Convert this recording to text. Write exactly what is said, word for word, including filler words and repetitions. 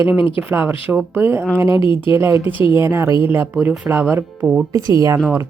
എനിക്ക് flower shop അങ്ങനെ detail ആയിട്ട് ചെയ്യാൻ അറിയില്ല. അപ്പോൾ ഒരു ഫ്ലവർ പോട്ട് ചെയ്യാമെന്ന് ഓർത്തു.